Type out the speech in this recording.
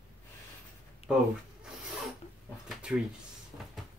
Both of the trees.